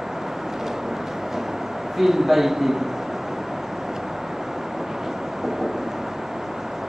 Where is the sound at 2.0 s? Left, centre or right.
Centre.